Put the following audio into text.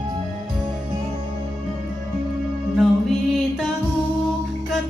Novi tahu.